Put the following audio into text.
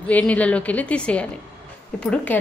వేడి నీళ్ళలోకి వెళ్ళి తీసేయాలి. ఇప్పుడు.